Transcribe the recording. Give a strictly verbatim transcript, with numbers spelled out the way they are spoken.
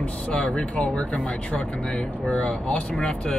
Uh, recall work on my truck, and they were uh, awesome enough to